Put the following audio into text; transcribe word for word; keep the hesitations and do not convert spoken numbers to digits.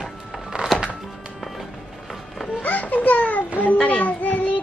Bentar ya.